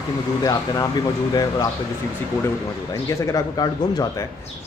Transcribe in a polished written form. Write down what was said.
मौजूद है, आपका नाम भी मौजूद है और आपका जो CVC code है वो भी मौजूद है। इनकेस अगर आपका कार्ड गुम जाता है।